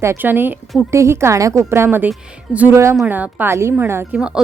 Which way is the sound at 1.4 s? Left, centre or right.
Right.